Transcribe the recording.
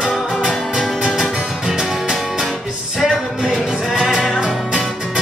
It's tearing me down.